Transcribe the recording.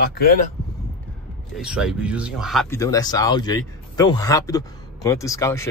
Bacana. E é isso aí, videozinho rapidão dessa Audi aí, tão rápido quanto esse carro chegou.